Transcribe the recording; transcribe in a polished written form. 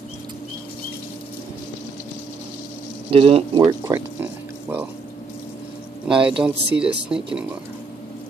Didn't work quite well. And I don't see the snake anymore.